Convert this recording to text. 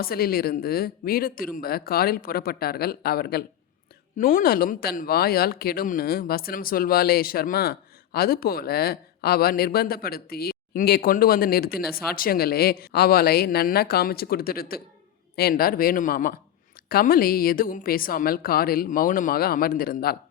வாசலிலிருந்து வீடு திரும்ப காரில் புறப்பட்டார்கள் அவர்கள். நூனலும் தன் வாயால் கெடும்னு வசனம் சொல்வாளே ஷர்மா, அதுபோல அவ நிர்பந்தப்படுத்தி இங்கே கொண்டு வந்து நிறுத்தின சாட்சியங்களே அவளை நன்னா காமிச்சு கொடுத்துடுத்து என்றார் வேணுமாமா. கமலி எதுவும் பேசாமல் காரில் மௌனமாக அமர்ந்திருந்தாள்.